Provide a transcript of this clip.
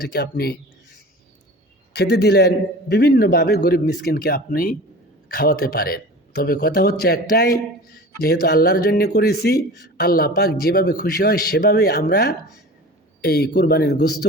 আপনি খেতে দিলেন, বিভিন্নভাবে গরিব মিসকিনকে আপনি খাওয়াতে পারেন। তবে কথা হচ্ছে একটাই, যেহেতু আল্লাহর জন্য করেছি, আল্লাহ পাক যেভাবে খুশি হয় সেভাবেই আমরা এই কোরবানির গোস্ত।